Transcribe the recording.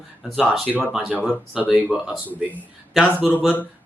यांचा आशीर्वाद माझ्यावर सदैव असू दे. त्याचबरोबर.